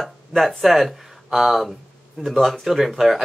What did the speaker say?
That said, the Malefic Skill Drain player, I